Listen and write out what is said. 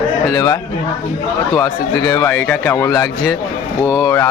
Flavour. তোয়া সিদ্দিকের বাড়িটা কেমন লাগছে? ও।